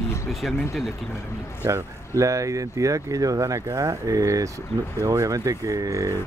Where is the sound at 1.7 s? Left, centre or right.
Right.